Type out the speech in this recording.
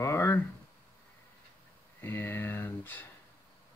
Are. And